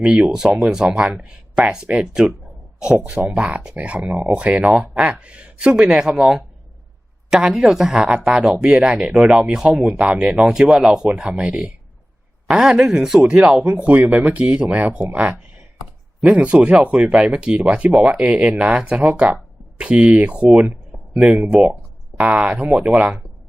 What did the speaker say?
มีอยู่ 22,081.62 บาทถูกไหมครับน้องโอเคเนาะอ่ะซึ่งเป็นไงครับน้อง การที่เราจะหาอัตราดอกเบี้ยได้เนี่ย โดยเรามีข้อมูลตามเนี่ยน้องคิดว่าเราควรทำไงดี นึกถึงสูตรที่เราเพิ่งคุยไปเมื่อกี้ถูกไหมครับผมอ่ะ นึกถึงสูตรที่เราคุยไปเมื่อกี้ถูกป่ะที่บอกว่า an นะจะเท่ากับ p คูณ1บวก r ทั้งหมดยกกำลัง